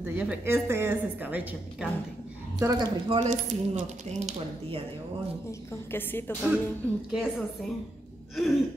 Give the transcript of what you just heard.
De Jeffrey. Este es escabeche picante. Solo que frijoles sí no tengo el día de hoy. Y con quesito también. Queso, sí.